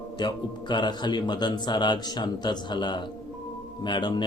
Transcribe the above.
त्या उपकाराखाली मदनचा राग शांत झाला. मॅडमने.